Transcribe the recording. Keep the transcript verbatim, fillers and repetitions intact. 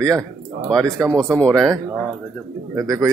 बढ़िया बारिश का मौसम हो रहा है। ये देखो।